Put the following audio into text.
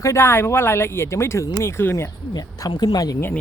ค่อยได้เพราะว่ารายละเอียดยังไม่ถึงนี่คือเนี่ยทำขึ้นมาอย่างเงี้ย